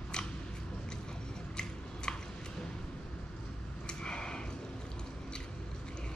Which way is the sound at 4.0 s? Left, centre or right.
Left.